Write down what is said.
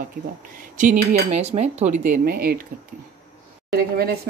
बाकी बात चीनी भी अब मैं इसमें थोड़ी देर में ऐड करती हूँ। देखिए मैंने इसमें।